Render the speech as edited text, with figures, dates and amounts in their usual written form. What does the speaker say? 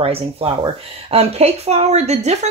Rising flour. Cake flour, the difference.